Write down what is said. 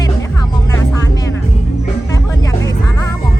นท์เนี่ยค่ะมองหน้าศาลแม่น่ะ แต่เพิ่นอยากได้ศาลาหมอง